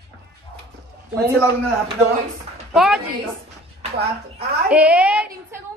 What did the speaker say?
Pode ser logo, meu rapidão. 2, Pode. 3, 4. Ai, E... 20 segundos.